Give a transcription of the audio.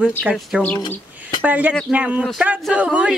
Костюм. По летнему саду.